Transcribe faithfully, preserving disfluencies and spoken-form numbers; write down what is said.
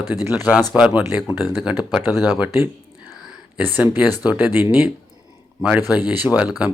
దీంట్లో ట్రాన్స్ఫార్మర్ లేకుంటుంది, ఎందుకంటే పట్టదు కాబట్టి ఎస్ఎంపిఎస్ తోటే దీన్ని మాడిఫై చేసి వాళ్ళు.